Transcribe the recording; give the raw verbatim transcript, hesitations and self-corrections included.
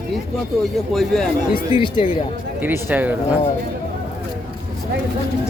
Piece কত ওই যে কইবে না? পিস তিরিশ টাকা করে। তিরিশ টাকা করে না?